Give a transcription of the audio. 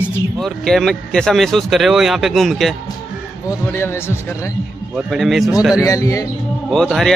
और कैसा महसूस कर रहे हो यहाँ पे घूम के? बहुत बढ़िया महसूस कर रहे हैं। बहुत बढ़िया महसूस कर रहे हो। बहुत हरियाली है। बहुत हरियाली।